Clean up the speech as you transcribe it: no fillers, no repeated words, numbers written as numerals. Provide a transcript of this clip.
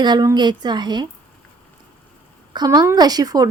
घालून घ्यायचं आहे. खमंग अशी फोडणी.